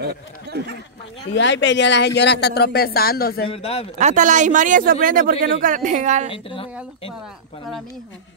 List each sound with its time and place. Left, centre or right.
0.0 s speech: right
1.3 s speech: left
3.4 s speech: left
4.0 s a man's voice: right
6.3 s speech: left